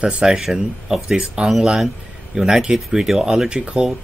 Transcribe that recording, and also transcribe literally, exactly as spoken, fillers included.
Session of this online United Radiological.